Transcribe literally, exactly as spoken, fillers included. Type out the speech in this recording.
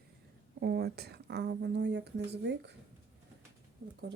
От, а воно як не звик.